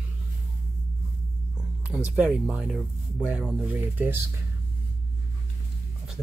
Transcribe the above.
And there's very minor wear on the rear disc. Obviously the